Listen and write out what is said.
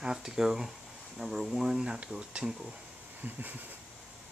I have to go number one, I have to go with Tinkle.